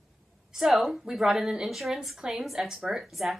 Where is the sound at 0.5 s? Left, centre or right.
Centre.